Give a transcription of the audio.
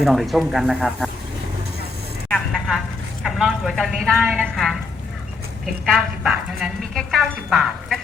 พี่น้องได้ชมกันนะครับ นะคะสำรองตั๋วตอนนี้ได้นะคะ เพียง 90 บาทเท่านั้น มีแค่ 90 บาทก็